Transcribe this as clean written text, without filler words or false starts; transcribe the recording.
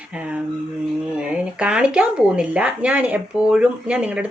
കാണിക്കാൻ പോകുന്നില്ല. ഞാൻ എപ്പോഴും നിങ്ങളുടെ അടുത്ത്.